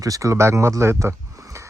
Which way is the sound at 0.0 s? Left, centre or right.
Right.